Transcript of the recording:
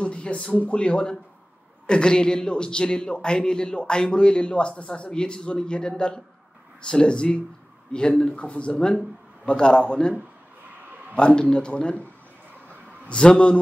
ይሄ ስንኩል የሆነ እግር የሌለው፣ እጅ የሌለው፣ ዓይን የሌለው፣ አይምሮ የሌለው አስተሳሰብ የት ይዞን እየሄደ እንዳለ። ስለዚህ ይህንን ክፉ ዘመን በጋራ ሆነን፣ በአንድነት ሆነን ዘመኑ።